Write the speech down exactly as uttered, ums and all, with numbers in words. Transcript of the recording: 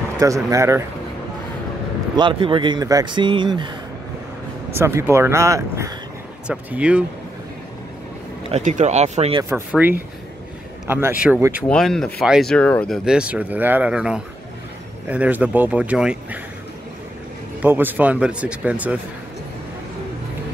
It doesn't matter. A lot of people are getting the vaccine. Some people are not. It's up to you. I think they're offering it for free. I'm not sure which one, the Pfizer or the this or the that, I don't know. And there's the boba joint. Boba's fun, but it's expensive.